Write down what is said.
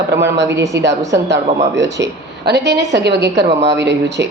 પ્રમાણમાં વિદેશી દારૂ સંતાડવામાં આવ્યો છે અને તેને સગેવગે કરવામાં આવી રહ્યું છે.